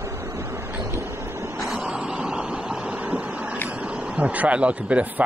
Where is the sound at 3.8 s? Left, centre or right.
Centre.